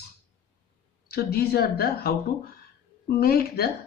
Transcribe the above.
So these are the how to make the